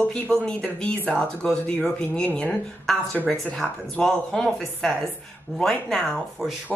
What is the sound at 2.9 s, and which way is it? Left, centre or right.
Speech, centre.